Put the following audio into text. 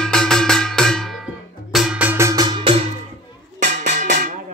(no speech)